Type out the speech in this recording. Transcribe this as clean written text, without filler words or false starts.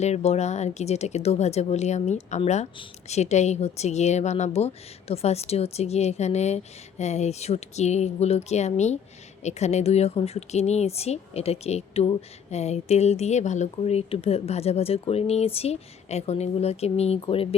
বড়া আর কি, যেটাকে দোভাজা বলি আমরা, সেটাই হচ্ছে গিয়ে বানাবো। তো ফার্স্টে হচ্ছে গিয়ে এখানে শুটকিগুলোকে আমি এখানে দুই রকম শুটকি নিয়েছি। এটাকে একটু তেল দিয়ে ভালো করে একটু ভাজা ভাজা করে নিয়েছি। এখন এগুলোকে মিহি করে।